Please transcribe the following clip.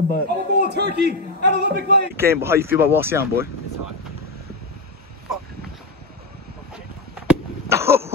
But I'm a bowl of turkey at Olympic Lake. Campbell, how you feel about Wauseon, boy? It's hot.